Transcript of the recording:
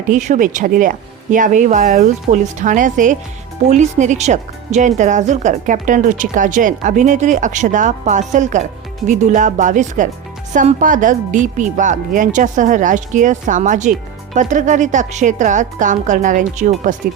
शुभेच्छा दिल्या. यावेळी वाळूज पोलीस ठाण्याचे पोलीस निरीक्षक जयंत राजूरकर, कॅप्टन रुचिका जैन, अभिनेत्री अक्षदा पासलकर, विदुला बाविस्कर, संपादक DP वाघ यांच्यासह राजकीय, सामाजिक, पत्रकारिता क्षेत्रात काम करणाऱ्यांची उपस्थिती.